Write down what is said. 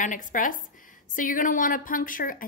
Express. So you're going to want to puncture. I